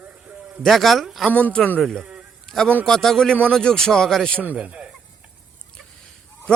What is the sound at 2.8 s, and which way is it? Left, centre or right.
Speech, centre.